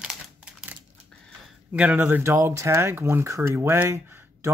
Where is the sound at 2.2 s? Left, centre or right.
Right.